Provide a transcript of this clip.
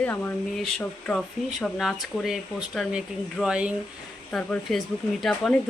আমার মেয়ের সব ট্রফি, সব নাচ করে, poster making, drawing, তারপর Facebook meet up, অনেক।